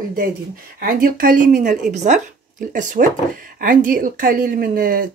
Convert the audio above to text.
لذاذين. عندي القليل من الابزار الأسود، عندي القليل من.